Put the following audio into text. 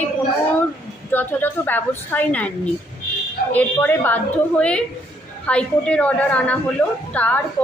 কোনো যথাযথ ব্যবস্থাই নেননি। এরপরে বাধ্য হয়ে হাইকোর্টের অর্ডার আনা হলো। তারপর।